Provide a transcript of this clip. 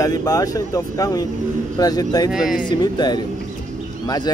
Baixa, então fica ruim pra gente estar entrando em cemitério. Mas